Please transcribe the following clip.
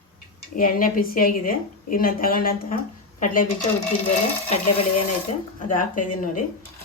ಎಣ್ಣೆ ಬಿಸಿಯಾಗಿದೆ. ಈಗ ನಾನು ತಗೊಂಡಂತಹ ಕಡಲೆ ಬೀಜ, ಉದ್ದಿನಬೇಳೆ, ಕಡಲೆಬೇಳೆ ಏನೈತೆ ಅದು ಹಾಕ್ತಾಯಿದ್ದೀನಿ ನೋಡಿ.